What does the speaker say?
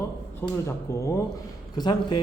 손을 잡고 그 상태.